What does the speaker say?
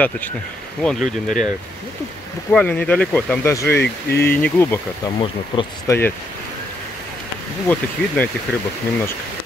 Достаточно. Вон люди ныряют. Ну, тут буквально недалеко, там даже и не глубоко, там можно просто стоять. Ну, вот их видно, этих рыбок немножко.